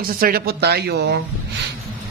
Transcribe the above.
Magsaserve na po tayo.